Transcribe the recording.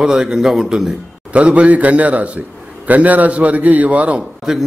లాభదాయకంగా ఉంటుంది. తదుపరి కన్యారాశి. కన్యారాశి వారికి ఈ వారం ఆర్థికంగా